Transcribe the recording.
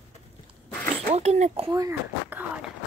Just look in the corner. God.